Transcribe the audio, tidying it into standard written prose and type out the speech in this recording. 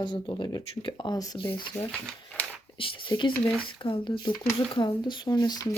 Fazla da olabilir. Çünkü A'sı B'si var. İşte 8 B'si kaldı. 9'u kaldı. Sonrasında